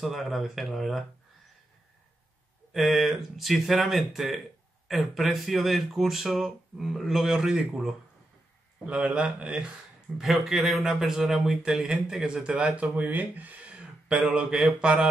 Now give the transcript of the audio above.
De agradecer, la verdad. Sinceramente, el precio del curso lo veo ridículo. La verdad, veo que eres una persona muy inteligente, que se te da esto muy bien, pero lo que es para